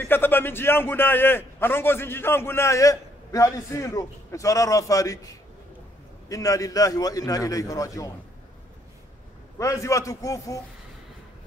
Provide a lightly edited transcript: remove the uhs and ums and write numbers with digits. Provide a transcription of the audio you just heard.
Mikataba mindji yangu naye, ha ndrongoo zindji yangu naye, rihadisi ndro, ntsu ya raru hafariki. Inna lillahi wa inna ilayhi rajiun. Kwezi watukufu,